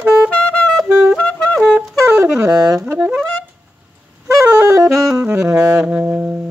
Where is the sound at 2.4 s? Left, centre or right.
Right.